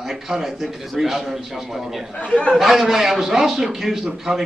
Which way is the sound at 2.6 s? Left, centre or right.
Centre.